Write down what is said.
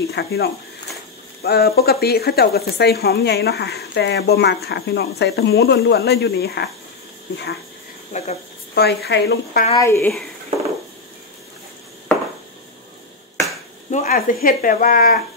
ค่ะพี่น้อง ปกติเขาเจ้าก็จะใส่หอมใหญ่เนาะค่ะ แต่บ่มักค่ะพี่น้อง ใส่แต่หมูล้วนๆเลยอยู่นี่ค่ะ นี่ค่ะ แล้วก็ต่อยไข่ลงไป หนูอาจจะเฮ็ดแบบว่า